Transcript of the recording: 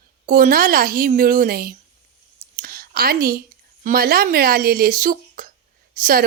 कोणालाही मिळू नये आणि मला मिळालेले सुख.